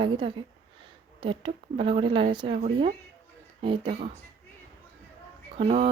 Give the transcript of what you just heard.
লাগি থাকে। তো একটু ভালো করে লাড়াচাড়া করিয়া এই দেখো ঘন।